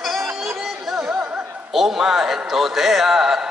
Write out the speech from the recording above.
お前と出会っ